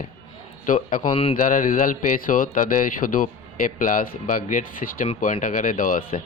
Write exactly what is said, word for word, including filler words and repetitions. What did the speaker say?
তো এখন যারা রেজাল্ট পেয়েছো, তাদের শুধু এ প্লাস বা grade system point আকারে দেওয়া আছে।